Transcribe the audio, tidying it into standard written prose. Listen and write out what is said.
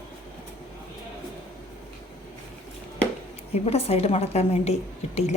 ഇവിടെ സൈഡ് മടക്കാൻ വേണ്ടി കിട്ടിയില്ല.